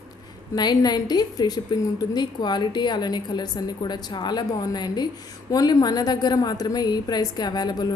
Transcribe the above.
990 free shipping ఉంటుంది. Quality అలానే colours అన్నీ కూడా చాలా బాగున్నాయండి. ఓన్లీ మన దగ్గర మాత్రమే ఈ ప్రైస్కి అవైలబుల్.